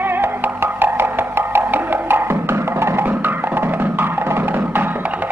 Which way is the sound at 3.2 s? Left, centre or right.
Right.